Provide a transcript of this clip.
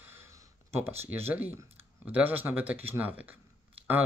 Popatrz, jeżeli wdrażasz nawet jakiś nawyk,